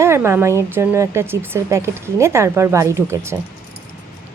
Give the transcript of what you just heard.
আর মামাইয়ের জন্য একটা চিপসের প্যাকেট কিনে তারপর বাড়ি ঢুকেছে।